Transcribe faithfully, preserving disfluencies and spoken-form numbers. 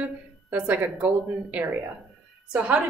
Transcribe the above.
That's like a golden area. So how did